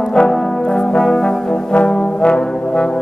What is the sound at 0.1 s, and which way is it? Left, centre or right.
Brass instrument, centre.